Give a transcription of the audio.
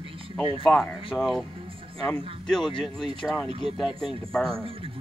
on fire. So I'm diligently trying to get that thing to burn.